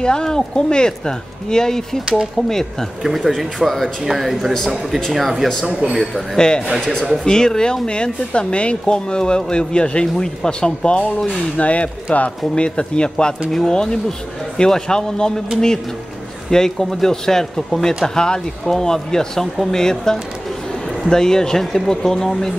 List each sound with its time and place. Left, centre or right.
0.0 s speech: centre
3.0 s speech: centre
3.3 s speech: centre
4.0 s speech: centre
5.7 s a man's voice: right
6.3 s speech: left
11.5 s speech: left
13.5 s speech: centre
16.4 s speech: centre